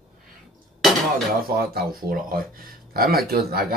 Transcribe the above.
咁我哋可以放豆腐落去，係咪叫大家？